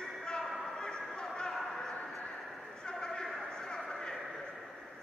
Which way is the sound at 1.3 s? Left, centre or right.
Centre.